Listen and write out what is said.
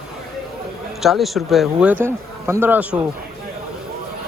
40 रुपये हुए थे, 1500।